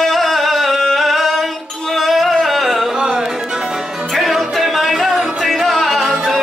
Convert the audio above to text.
Quem não tem mãe não tem nada.